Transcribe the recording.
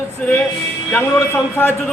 ഞങ്ങളോട് സംസാരിച്ചതും.